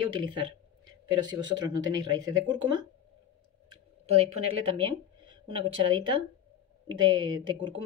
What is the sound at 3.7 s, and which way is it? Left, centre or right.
Clicking, right.